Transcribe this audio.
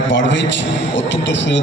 পারভেজ অত্যন্ত।